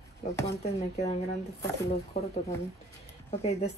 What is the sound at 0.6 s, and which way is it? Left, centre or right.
Speech, left.